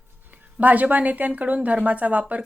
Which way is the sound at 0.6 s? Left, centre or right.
Right.